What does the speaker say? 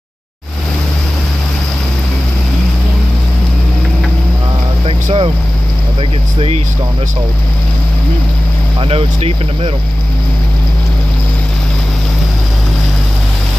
I think so. I think it's the east on this hole. I know it's deep in the middle.